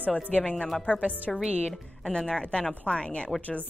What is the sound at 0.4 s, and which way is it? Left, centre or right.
Speech, left.